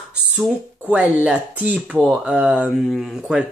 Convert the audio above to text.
su quel tipo, quel